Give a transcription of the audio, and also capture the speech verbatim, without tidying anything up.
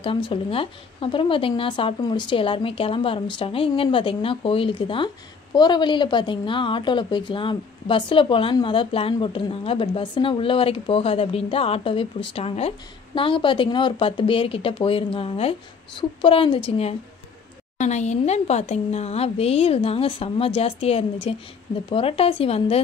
மறக்காமல் சொல்லுங்கள். அப்புறம் பார்த்திங்கன்னா சாப்பிட்டு முடிச்சுட்டு எல்லாருமே கிளம்ப ஆரம்பிச்சிட்டாங்க. எங்கேன்னு பார்த்தீங்கன்னா கோயிலுக்கு தான். போகிற வழியில் பார்த்தீங்கன்னா ஆட்டோவில் போய்க்கலாம், பஸ்ஸில் போகலான்னு மொதல் பிளான் போட்டிருந்தாங்க. பட் பஸ்ஸுனால் உள்ள வரைக்கும் போகாது அப்படின்ட்டு ஆட்டோவே பிடிச்சிட்டாங்க. நாங்கள் பார்த்தீங்கன்னா ஒரு பத்து பேர்கிட்ட போயிருந்தாங்க. சூப்பராக இருந்துச்சுங்க. ஆனால் என்னன்னு பார்த்தீங்கன்னா வெயில் தாங்க செம்ம ஜாஸ்தியாக இருந்துச்சு. இந்த புரட்டாசி வந்து.